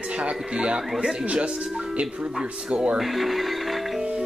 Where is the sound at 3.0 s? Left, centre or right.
Centre.